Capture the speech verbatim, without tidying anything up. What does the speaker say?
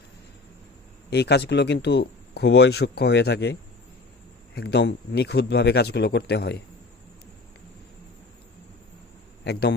এই কাজগুলো কিন্তু খুবই সূক্ষ্ম হয়ে থাকে, একদম নিখুঁতভাবে কাজগুলো করতে হয়, একদম।